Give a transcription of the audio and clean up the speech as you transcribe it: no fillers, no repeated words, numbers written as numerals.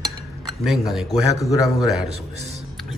麺がね、500g ぐらいあるそうです。い